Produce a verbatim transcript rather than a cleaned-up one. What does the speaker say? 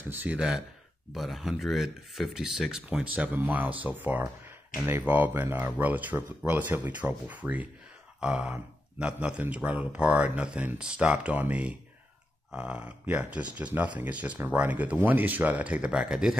Can see that, but a hundred fifty-six point seven miles so far, and they've all been, uh, relative, relatively trouble-free. Uh, not, nothing's rattled apart, nothing stopped on me. Uh, yeah, just, just nothing. It's just been riding good. The one issue, I, I take that back, I did